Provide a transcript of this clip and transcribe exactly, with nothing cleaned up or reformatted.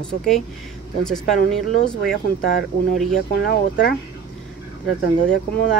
¿Ok? Entonces para unirlos voy a juntar una orilla con la otra, tratando de acomodar.